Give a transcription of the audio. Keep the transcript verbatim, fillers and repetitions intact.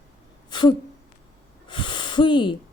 Ф. Ф.